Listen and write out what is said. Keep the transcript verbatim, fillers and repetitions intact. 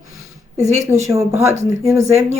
Звісно, що багато з них іноземні.